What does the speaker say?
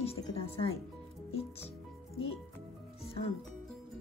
してください。1、2、3。